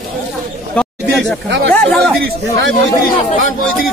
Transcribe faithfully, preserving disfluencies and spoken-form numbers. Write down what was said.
পঁয়ত্রিশ, পঁয়ত্রিশ, পঁয়ত্রিশ।